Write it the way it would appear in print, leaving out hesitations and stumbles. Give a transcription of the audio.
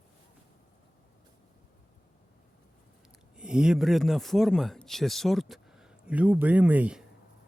Гібридна форма чи сорт любимий.